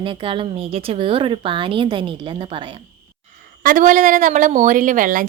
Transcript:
അതിനേക്കാളും മികച്ച വേറൊരു പാനീയം തന്നെ ഇല്ലെന്ന് പറയാം. അതുപോലെ തന്നെ നമ്മൾ മോരിൽ വെള്ളം